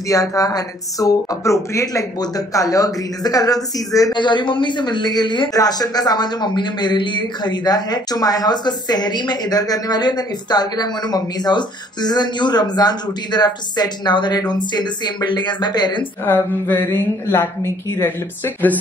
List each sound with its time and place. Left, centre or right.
0.1 s speech: left
4.1 s speech: left
16.3 s a woman's voice: left